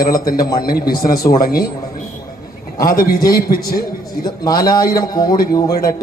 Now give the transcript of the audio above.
കേരളത്തിന്റെ മണ്ണിൽ ബിസിനസ് തുടങ്ങി അത് വിജയിപ്പിച്ച് ഇത് 4000 കോടി രൂപയുടെ.